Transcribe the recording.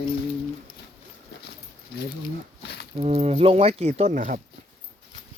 เป็น อะไรพวกนี้ ลงไว้กี่ต้นนะครับ?